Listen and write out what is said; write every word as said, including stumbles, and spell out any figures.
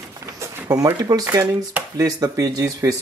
For multiple scannings, place the pages facing